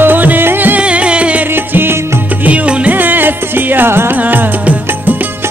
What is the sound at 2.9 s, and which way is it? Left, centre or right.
Music, right.